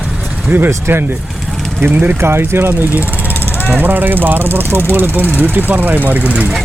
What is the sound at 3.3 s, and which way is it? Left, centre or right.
Vehicle, left.